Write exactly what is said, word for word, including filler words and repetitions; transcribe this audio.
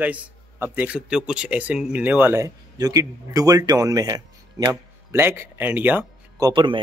Guys आप देख सकते हो कुछ ऐसे मिलने वाला है जो कि डुअल टोन में है, या ब्लैक एंड या कॉपर मैट।